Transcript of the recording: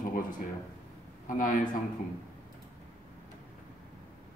적어 주세요. 하나의 상품.